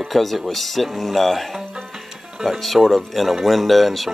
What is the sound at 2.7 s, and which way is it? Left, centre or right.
Speech, centre.